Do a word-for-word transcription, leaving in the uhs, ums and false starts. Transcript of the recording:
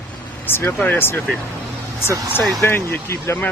Святая святих. Це цей день, який для мене.